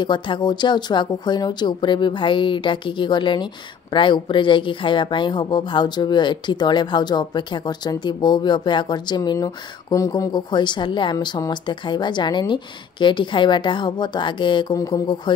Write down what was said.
କଥା କହୁଛି ଆଉ ଛୁଆକୁ ଖୋଇ ନେଉଛି। ଉପରେ ବି ଭାଇ ଡାକିକି ଗଲେଣି, ପ୍ରାୟ ଉପରେ ଯାଇକି ଖାଇବା ପାଇଁ ହେବ। ଭାଉଜ ବି ଏଠି ତଳେ ଭାଉଜ ଅପେକ୍ଷା କରିଛନ୍ତି, ବୋଉ ବି ଅପେକ୍ଷା କରିଛି। ମିନୁ କୁମକୁମକୁ ଖୋଇସାରିଲେ ଆମେ ସମସ୍ତେ ଖାଇବା। ଜାଣେନି କେଇଠି ଖାଇବାଟା ହେବ, ତ ଆଗେ କୁମକୁମକୁ ଖୋଇ।